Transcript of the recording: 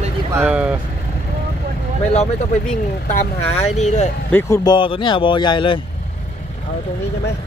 เลยดีกว่า เออ ไม่เราไม่ต้องไปวิ่งตามหาไอ้นี่ด้วย ไปขุดบ่อตัวเนี้ยบ่อใหญ่เลย เอาตรงนี้ใช่ไหม?